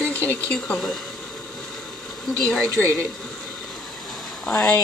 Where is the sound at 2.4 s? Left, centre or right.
Centre.